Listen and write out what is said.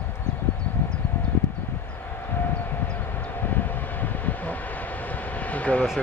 No, zgadza się.